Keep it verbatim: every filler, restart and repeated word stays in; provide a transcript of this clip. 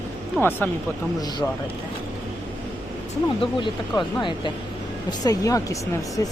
Ну, а самі потім жарите. Ціна доволі така, знаєте, все якісне, все.